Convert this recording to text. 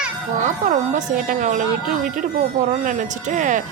பாப்பா ரொம்ப சேட்டைங்க. அவளை விட்டுட்டு போக போகிறோன்னு நினச்சிட்டு.